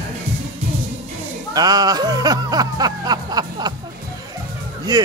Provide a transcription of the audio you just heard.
Ah. Ye.